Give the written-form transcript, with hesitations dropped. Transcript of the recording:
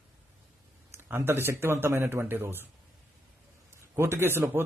అంతటి శక్తివంతమైనటువంటి రోజు. కోర్టు కేసులు.